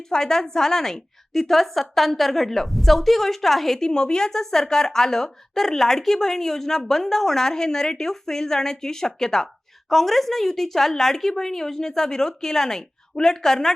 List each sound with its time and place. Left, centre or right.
0.1 s speech: centre
3.8 s speech: centre